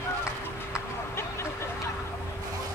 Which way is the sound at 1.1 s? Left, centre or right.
Left.